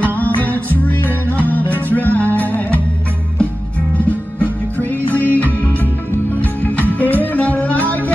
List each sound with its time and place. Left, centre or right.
0.0 s music: left
4.0 s music: centre